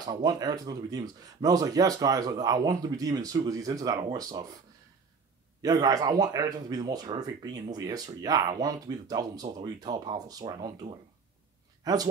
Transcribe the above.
I want Eric to be demons. Mel's like, yes, guys, I want him to be demons too, because he's into that horror stuff. Yeah, guys, I want Eric to be the most horrific being in movie history. Yeah, I want him to be the devil himself, the way you tell a powerful story. I know I'm doing. Hence